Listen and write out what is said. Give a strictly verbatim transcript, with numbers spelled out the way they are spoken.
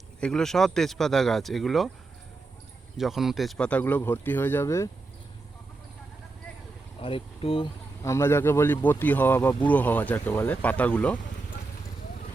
এগুলো সব তেজপাতা গাছ। এগুলো যখন তেজপাতাগুলো ভর্তি হয়ে যাবে আর একটু আমরা যাকে বলি বতি হওয়া বা বুড়ো হওয়া যাকে বলে পাতাগুলো।